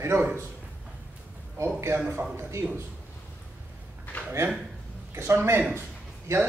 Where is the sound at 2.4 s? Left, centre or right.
Right.